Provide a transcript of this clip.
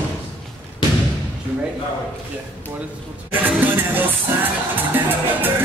You ready? Yeah. What is?